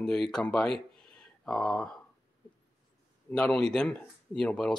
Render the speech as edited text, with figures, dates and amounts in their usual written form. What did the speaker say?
They come by, not only them, but also.